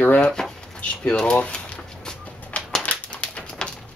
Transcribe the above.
Wrap, just peel it off.